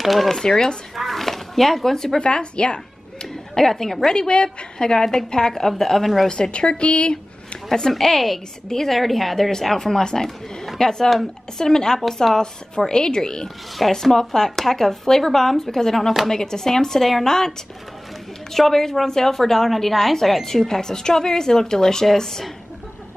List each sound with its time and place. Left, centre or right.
0.0 s speech: centre
0.3 s a woman's voice: centre
0.9 s a sound: centre
2.1 s speech: left
3.5 s speech: centre
4.1 s speech: left
4.7 s speech: left
6.2 s a woman's voice: left
8.0 s speech: centre
8.9 s a woman's voice: centre; by 13.5 s left
13.8 s a woman's voice: centre
14.1 s a woman's voice: centre